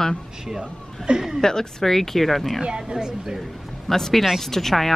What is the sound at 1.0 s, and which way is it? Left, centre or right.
Speech, centre.